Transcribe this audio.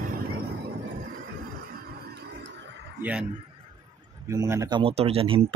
Yan. Yung mga nakamotor dyan, hinto.